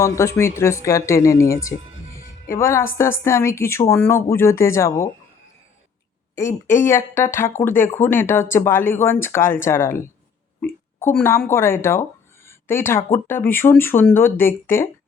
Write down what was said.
Santosh Mitra square টেনে নিয়েছে। এবার আস্তে আস্তে আমি কিছু অন্য পুজোতে যাব। এই এই একটা ঠাকুর দেখুন, এটা হচ্ছে বালিগঞ্জ কালচারাল, খুব নাম করা এটাও। তো এই ঠাকুরটা ভীষণ সুন্দর দেখতে।